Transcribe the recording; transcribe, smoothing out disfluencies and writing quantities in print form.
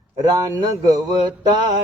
रान गवता.